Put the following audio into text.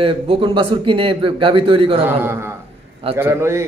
বকন বাছুর কিনে গাভী তৈরি করা ভালো। হ্যাঁ, কারণ ওই।